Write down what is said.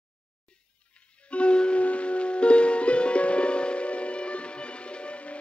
(no speech)